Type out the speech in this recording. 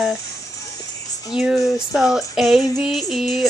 You spell A-V-E.